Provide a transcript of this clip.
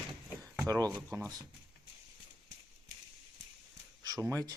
Ролик у нас шумить.